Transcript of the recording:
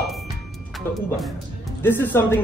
The U-Bahn. This is something